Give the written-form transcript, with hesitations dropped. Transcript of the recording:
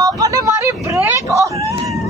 पापा ने मारी ब्रेक और।